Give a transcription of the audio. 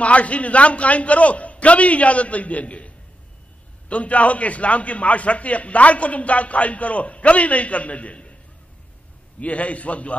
मुआशी निज़ाम कायम करो, कभी इजाजत नहीं देंगे। तुम चाहो कि इस्लाम की माशरती अक़दार को तुम कायम करो, कभी नहीं करने देंगे। ये है इस वक्त जो।